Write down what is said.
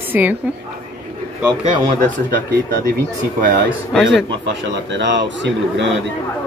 5. Qualquer uma dessas daqui tá de R$ 25. Ela com a faixa lateral, símbolo grande.